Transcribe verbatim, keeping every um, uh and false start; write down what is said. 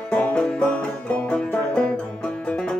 On my long trail home.